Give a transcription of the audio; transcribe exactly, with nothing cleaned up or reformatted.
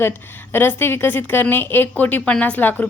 रस्ते विकसित करणे एक कोटी पन्नास लाख रुपये.